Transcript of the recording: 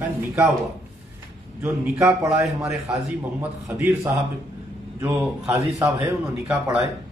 निकाह हुआ। जो निकाह पढ़ाए हमारे काजी मोहम्मद खदीर साहब, जो काजी साहब है, उन्होंने निकाह पढ़ाए।